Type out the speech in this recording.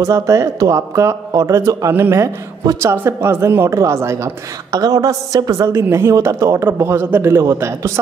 जाता है तो आपका ऑर्डर जो आने में है वो 4 से 5 दिन में ऑर्डर आ जाएगा। अगर ऑर्डर शिफ्ट जल्दी नहीं होता तो ऑर्डर बहुत ज़्यादा डिले होता है। तो।